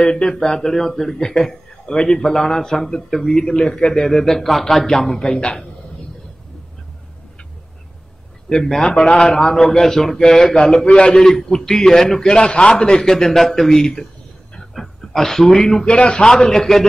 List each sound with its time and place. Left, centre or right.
0.0 s a man's voice: centre
8.5 s a man's voice: centre
10.5 s a man's voice: left
11.1 s a man's voice: centre
13.1 s a man's voice: centre
15.8 s a man's voice: left
16.3 s a man's voice: centre